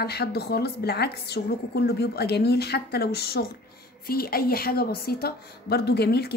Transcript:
حد خالص، بالعكس شغلكم كله بيبقى جميل، حتى لو الشغل فيه اي حاجة بسيطة برضو جميل.